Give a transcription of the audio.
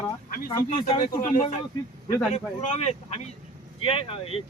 आमची आम्ही स्वतः सर्वे करून 40 कुटुंब आलेलो साहेब. व्यवस्थित हे झाली पाहिजे. पुरावे आहेत. आम्ही जे.